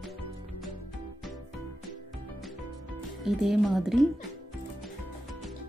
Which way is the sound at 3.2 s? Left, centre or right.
Centre.